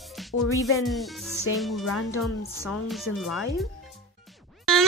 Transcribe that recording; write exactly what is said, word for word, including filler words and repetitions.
Or even sing random songs in live?